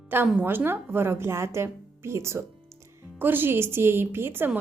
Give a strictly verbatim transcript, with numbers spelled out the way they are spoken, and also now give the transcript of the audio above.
Там можна виробляти піцу. Коржі із цієї піци.